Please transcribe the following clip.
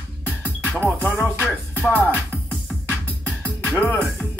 Come on, turn those wrists. 5. Good.